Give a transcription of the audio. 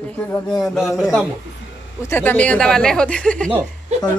Usted también andaba lejos. No.